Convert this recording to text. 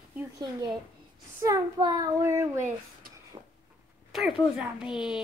You can get sunflower with purple zombie.